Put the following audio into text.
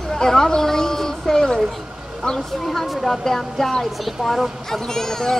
And all the Marines and sailors, almost 300 of them died at the bottom of Havana Bay.